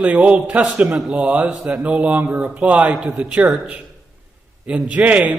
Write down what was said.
Old Testament laws that no longer apply to the church. In James,